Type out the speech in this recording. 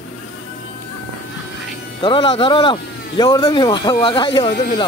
Tharo lau, tharo lau. Yau da mi wa, wa ga yau da mi lau.